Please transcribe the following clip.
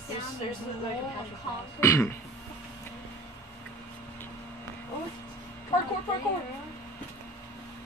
There's like a patch of grass. Oh, parkour, parkour.